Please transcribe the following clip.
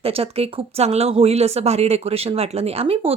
त्याच्यात काही खूप चांगलं होईल असं भारी डेकोरेशन वाटलं नाही. आम्ही.